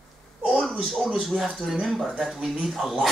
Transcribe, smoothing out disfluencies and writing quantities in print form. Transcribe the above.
Always, always we have to remember that we need Allah.